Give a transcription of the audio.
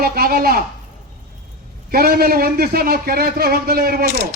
ಆಗಲ್ಲ. ಕೆರೆ ಮೇಲೆ ಒಂದ್ ದಿವಸ ನಾವು ಕೆರೆ ಹತ್ರ ಹೋಗ್ದಲೇ ಇರ್ಬೋದು.